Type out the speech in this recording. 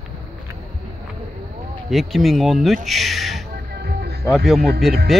2013, объему 1.5.